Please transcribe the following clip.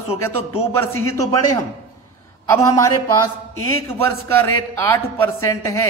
हो गया, तो 2 वर्ष ही तो बढ़े हम। अब हमारे पास एक वर्ष का रेट 8% है।